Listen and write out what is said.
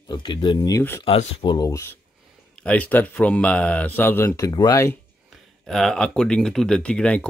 Okay, the news as follows. I start from southern Tigray. According to the Tigray.